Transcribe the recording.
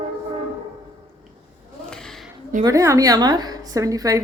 এবারে আমি আমার 75।